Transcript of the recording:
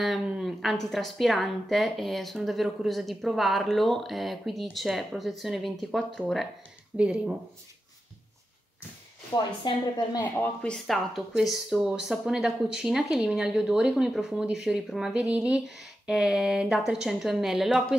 antitraspirante, sono davvero curiosa di provarlo, qui dice protezione 24 ore, vedremo. Poi sempre per me ho acquistato questo sapone da cucina che elimina gli odori con il profumo di fiori primaverili da 300 ml. L'ho